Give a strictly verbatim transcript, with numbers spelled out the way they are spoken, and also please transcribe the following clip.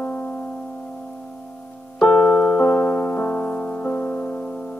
(no speech)